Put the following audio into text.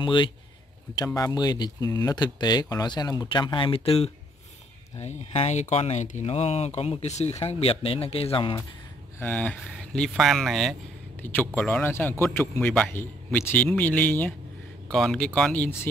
130 thì nó thực tế của nó sẽ là 124. Đấy, hai cái con này thì nó có một cái sự khác biệt, đấy là cái dòng Lifan này ấy, thì trục của nó là sẽ là cốt trục 17, 19 mm nhé. Còn cái con Insi.